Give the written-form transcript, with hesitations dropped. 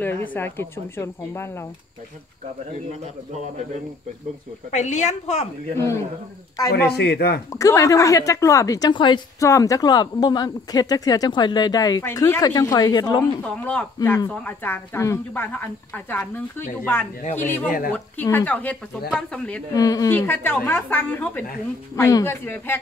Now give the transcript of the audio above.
เลยวิสาหกิจชุมชนของบ้านเรา ไปทางอื่นมาครับเพราะว่าไปเบิ่งสูตร ไปเรียนพร้อม ไอ้ บ่ได้ซื้อตัว คือหมายถึงว่าเฮ็ดจักรอบดิจังค่อยซ้อมจักรอบบ่มาเฮ็ดจักเทื่อจังค่อยเลยได้ คือจังค่อยเฮ็ดลง สองรอบจากสองอาจารย์อาจารย์หนึ่งอยู่บ้านเขาอาจารย์หนึ่งคืออยู่บ้านคีรีวงกตที่เข้าเจ้าเฮ็ดประสบความสำเร็จที่เข้าเจ้ามาสั่งเขาเป็นถุงไปเพื่อสิไปแพ็ค